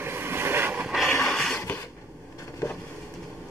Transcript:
(no speech)